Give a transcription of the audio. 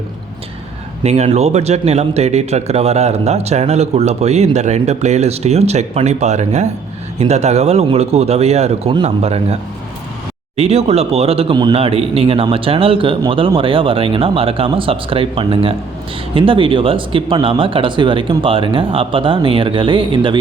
நீங்கள் low budget நிலம் தேடிட்டு இருக்கிறவராக இருந்தால் சேனலுக்குள்ளே போய் இந்த ரெண்டு பிளேலிஸ்ட்டையும் செக் பண்ணி பாருங்கள். இந்த தகவல் உங்களுக்கு உதவியாக இருக்கும்னு நம்புகிறேங்க. வீடியோக்குள்ளே போகிறதுக்கு முன்னாடி நீங்கள் நம்ம சேனலுக்கு முதல் முறையாக வர்றீங்கன்னா மறக்காமல் சப்ஸ்கிரைப் பண்ணுங்கள். இந்த வீடியோவை ஸ்கிப் பண்ணாமல் கடைசி வரைக்கும் பாருங்கள். அப்போ தான் நேயர்களே இந்த